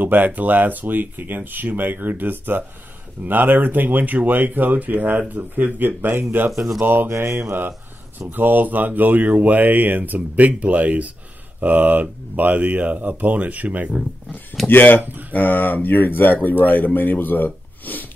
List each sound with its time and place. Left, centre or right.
0.0 s speech: right
7.1 s mantra: right
8.3 s speech: right
14.7 s speech: left